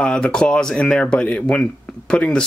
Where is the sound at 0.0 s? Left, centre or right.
Centre.